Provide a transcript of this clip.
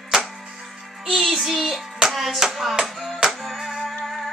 Easy as pie.